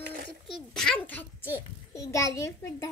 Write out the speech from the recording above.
কি ধান খাচ্ছে গাড়ির উপর।